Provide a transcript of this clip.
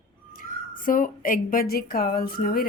So egg బజ్జీకి కావాల్సినవి.